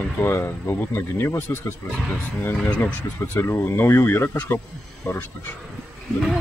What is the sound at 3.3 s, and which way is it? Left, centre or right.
Speech, left.